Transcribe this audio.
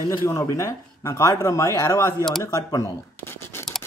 என்ன செய்யணும் அப்படின்னா, நான் காட்டுற மாதிரி அரைவாசியை வந்து கட் பண்ணணும்.